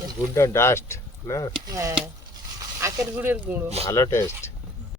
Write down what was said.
গুড়টা ডাস্ট না? হ্যাঁ, আখের গুড়ের গুঁড়ো। ভালো টেস্ট।